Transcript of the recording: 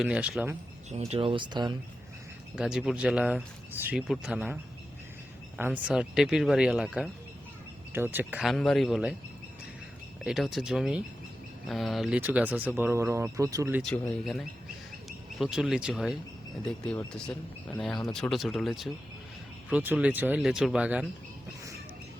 নিয়ে আসলাম। জমিটির অবস্থান গাজীপুর জেলা, শ্রীপুর থানা, আনসার টেপিরবাড়ি এলাকা। এটা হচ্ছে খানবাড়ি বলে। এটা হচ্ছে জমি। লিচু গাছ আছে বড় বড়, প্রচুর লিচু হয় এখানে, প্রচুর লিচু হয়, দেখতেই পারতেছেন। মানে এখনো ছোট ছোট লিচু, প্রচুর লিচু হয়, লিচুর বাগান।